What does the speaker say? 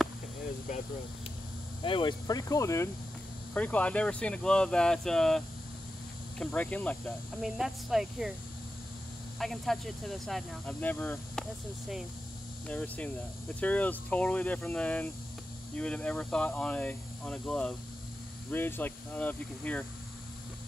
It is a bad throw. Anyways, pretty cool, dude. Pretty cool. I've never seen a glove that can break in like that. I mean, that's like, here. I can touch it to the side now. I've never. That's insane. Never seen that. Material is totally different than you would have ever thought on a glove. Ridge, like, I don't know if you can hear.